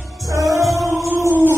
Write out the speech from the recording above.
Oh.